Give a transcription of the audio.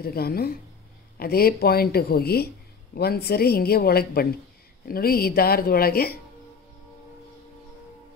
ತಿರ್ಗಾನು ಅದೇ ಪಾಯಿಂಟಿಗೆ ಹೋಗಿ ಒಂದು ಸರಿ ಹೀಗೆ ಒಳಗೆ ಬನ್ನಿ. ನೋಡಿ, ಈ ದಾರದ ಒಳಗೆ.